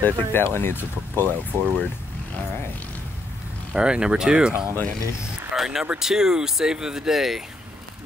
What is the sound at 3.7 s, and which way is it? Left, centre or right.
Speech, centre.